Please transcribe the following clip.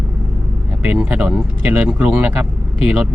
เป็นถนนเจริญกรุงนะครับ ที่รถ